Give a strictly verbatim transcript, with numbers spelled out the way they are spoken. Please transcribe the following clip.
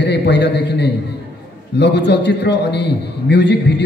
धेरै पहिलादेखि नै लघु चलचित्र अनि म्युजिक भिडियो।